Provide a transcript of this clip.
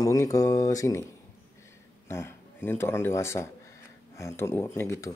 Sambungi ke sini. Nah, ini untuk orang dewasa. Nah, untuk uapnya gitu.